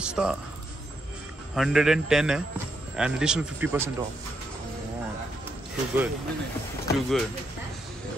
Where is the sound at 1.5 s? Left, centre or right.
Centre.